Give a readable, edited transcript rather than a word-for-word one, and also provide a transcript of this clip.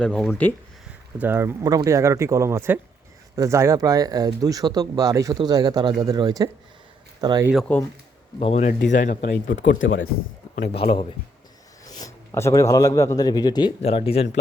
ভবনটি, যার মোটামুটি 11টি কলম আছে, জায়গা প্রায় 2 শতক বা 2.5 শতক জায়গা তারা যাদের রয়েছে, তারা এইরকম ভবনের ডিজাইন আপনারা ইনপুট করতে পারেন, অনেক ভালো হবে। আশা করি ভালো লাগবে আপনাদের এই ভিডিওটি। যারা ডিজাইন।